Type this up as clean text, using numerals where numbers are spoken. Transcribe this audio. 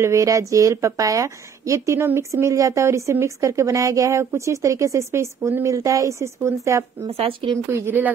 Aloe vera gel, papaya, ये तीनों mix मिल जाता है और इसे मिक्स करके बनाया गया है। और कुछ इस तरीके से इस पे स्पून मिलता है। इस स्पून से आप मसाज क्रीम को इजीली लगा।